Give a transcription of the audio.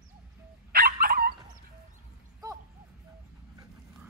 (no speech)